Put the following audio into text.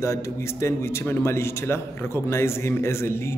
That we stand with Chairman Maleshetila, recognize him as a leader.